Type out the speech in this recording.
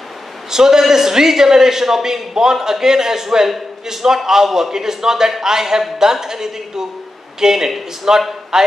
So then this regeneration of being born again as well is not our work. It is not that I have done anything to gain it. It's not I